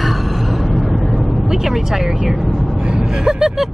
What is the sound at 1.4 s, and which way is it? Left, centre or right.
Speech, centre.